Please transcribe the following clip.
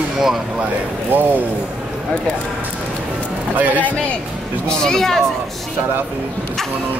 More like, whoa. Okay. That's what I mean. It's going on the blog. Shout out for you. It's going on.